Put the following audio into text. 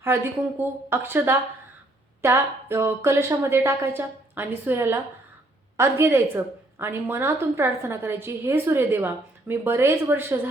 हळदी कुंकू, अक्षदा त्या कलशामध्ये टाकायच्या आणि सूर्याला अर्घ्य द्यायचं आणि मनातून प्रार्थना करायची, हे सूर्यदेवा, मी बरेच वर्ष.